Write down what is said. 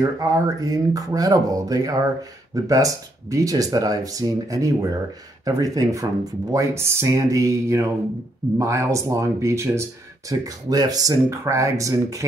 Are incredible. They are the best beaches that I've seen anywhere. Everything from white, sandy, you know, miles long beaches to cliffs and crags and